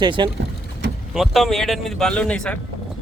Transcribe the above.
Station మొత్తం 7-8 బండ్లు ఉన్నాయి సార్.